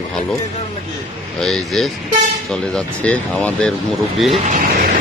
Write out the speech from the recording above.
ভালো। এই যে চলে যাচ্ছে আমাদের মুরব্বী।